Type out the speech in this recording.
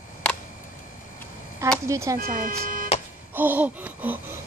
I have to do it 10 times. Oh.